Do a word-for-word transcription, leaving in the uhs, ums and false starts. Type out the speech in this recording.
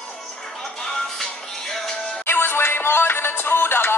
It was way more than a two dollar.